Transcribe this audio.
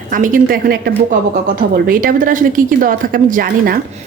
আমি কিন্তু এখন একটা বোকা বোকা কথা বলবো। এটার ভিতরে আসলে কি কি দেওয়া থাকে আমি জানি না।